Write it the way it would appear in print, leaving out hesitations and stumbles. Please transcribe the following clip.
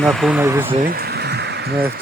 Na pół najwyżej. No jak